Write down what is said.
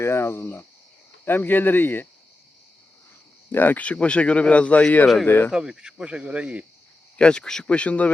En azından. Hem geliri iyi. Yani küçük başa göre biraz daha iyi herhalde Küçükbaşa göre, ya. Tabii küçük başa göre iyi. Gerçi küçük başında.